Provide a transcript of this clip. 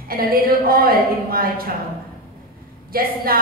And a little oil in my jug. Just now.